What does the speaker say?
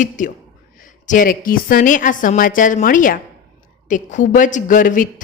જીત્યો. જ્યારે કિશને આ સમાચાર મળ્યા, તે ખૂબ જ ગર્વિત.